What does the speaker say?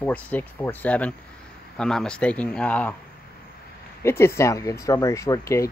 4.6, 4.7, if I'm not mistaken. It just sounds good. Strawberry Shortcake.